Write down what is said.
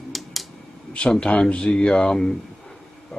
Sometimes the